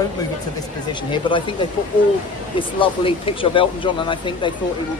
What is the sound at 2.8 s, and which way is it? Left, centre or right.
Speech, centre.